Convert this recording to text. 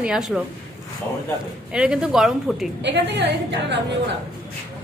নিয়ে আসলো। এটা কিন্তু গরম ফুটি। এখান থেকে।